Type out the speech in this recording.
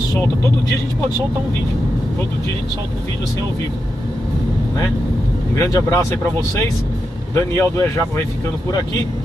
Solta. Todo dia a gente pode soltar um vídeo. Todo dia a gente solta um vídeo assim ao vivo, né? Um grande abraço aí pra vocês. Daniel do EJapa vai ficando por aqui.